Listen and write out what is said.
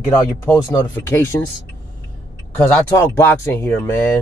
Get all your post notifications. Because I talk boxing here, man.